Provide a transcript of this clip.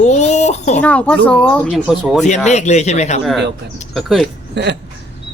พี่น้องพ่อโส ผมยังพ่อโส เซียนเลขเลยใช่ไหมครับ เดียวกัน ก็เคย